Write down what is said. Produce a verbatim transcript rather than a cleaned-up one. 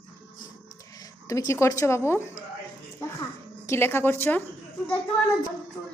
তুমি কি করছো বাবু? লেখা। কি লেখা করছো? দেখতে পারো।